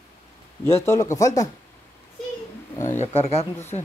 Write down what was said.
¿Ya es todo lo que falta? Sí. Ah, ya cargándose.